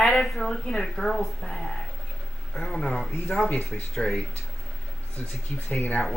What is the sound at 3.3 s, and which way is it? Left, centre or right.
Speech, left.